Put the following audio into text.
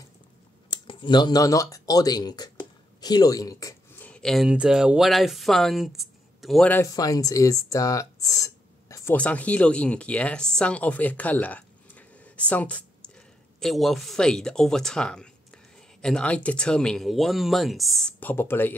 No, not all the ink, Hero ink. And what I find is that for some Hero ink, yeah, some of a color, it will fade over time. And I determine 1 month probably.